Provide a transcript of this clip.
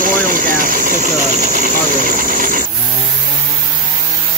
Oil gas hit the carburetor.